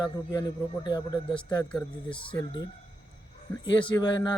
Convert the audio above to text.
લાખ રૂપિયાની પ્રોપર્ટી આપણે દસ્તાવેજ કરી દીધી, સેલ did. એ સિવાયના.